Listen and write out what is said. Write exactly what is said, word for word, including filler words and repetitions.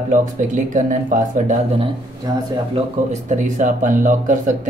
Locks पे click करना है, पासवर्ड डाल देना है, जहाँ से आप लॉक को इस तरीके से आप अनलॉक कर सकते हैं।